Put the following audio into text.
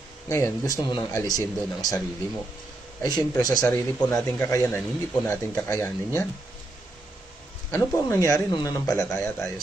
Ngayon, gusto mo nang alisin doon ang sarili mo. Ay siyempre, sa sarili po natin kakayanan, hindi po natin kakayanin yan. Ano po ang nangyari nung nanampalataya tayo?